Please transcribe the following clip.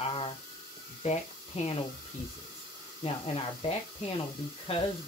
Our back panel pieces. Now in our back panel, because